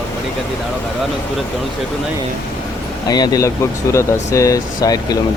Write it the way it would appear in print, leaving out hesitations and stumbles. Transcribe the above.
પડીકાથી દાડો કાઢવાનો. સુરત ઘણું છેટું નહીં, અહીંયાથી લગભગ સુરત હશે 60 કિલોમીટર.